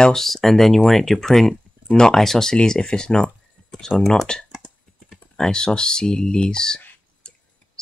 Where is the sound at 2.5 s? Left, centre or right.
Left.